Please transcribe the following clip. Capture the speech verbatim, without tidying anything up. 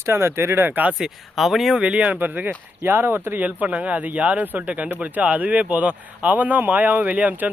அந்த திருடன் காசி அவனையும் வெளியே அனுப்புறதுக்கு யாரோ ஒருத்தர் ஹெல்ப் பண்ணாங்க. அது யாருன்னு சொல்லிட்டு கண்டுபிடிச்சா அதுவே போதும். அவன் தான் மாயாவும் வெளியே அனுப்பிச்சான்னு.